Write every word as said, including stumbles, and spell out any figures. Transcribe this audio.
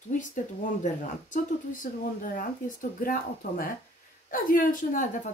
Twisted Wonderland. Co to Twisted Wonderland? Jest to gra otome dla dziewczyn, ale dla